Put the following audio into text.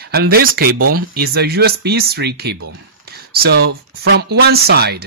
And this cable is a USB 3 cable. So from one side,